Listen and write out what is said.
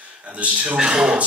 And there's two quotes.